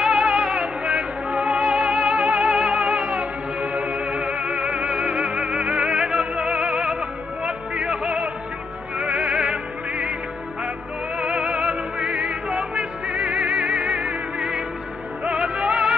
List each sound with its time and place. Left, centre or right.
0.0 s music: centre
11.1 s music: centre